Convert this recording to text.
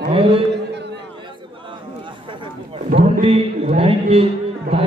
और boundary line के।